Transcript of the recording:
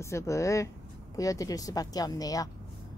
모습을 보여드릴 수밖에 없네요.